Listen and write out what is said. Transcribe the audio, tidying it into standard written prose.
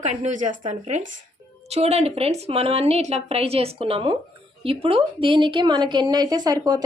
Continue చేస్తాను friends. చూడండి friends, మనం అన్నీ ఇట్లా ఫ్రై చేసుకున్నాము. ఇప్పుడు దీనికి మనకి ఎన్ని అయితే సరిపోతాయి.